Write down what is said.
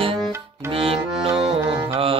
নিম্ন।